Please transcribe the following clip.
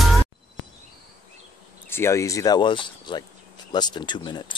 See how easy that was? It was like less than 2 minutes.